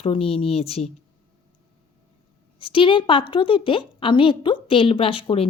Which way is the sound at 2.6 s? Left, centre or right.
Centre.